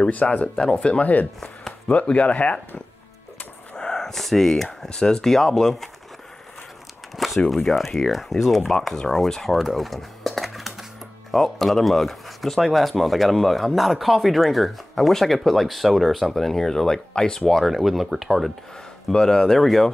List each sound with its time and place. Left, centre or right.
0.1 s speech: left
3.7 s a sound: centre
4.6 s speech: centre
7.2 s a sound: centre
7.5 s speech: centre
17.5 s speech: centre
19.1 s speech: centre
19.4 s speech: centre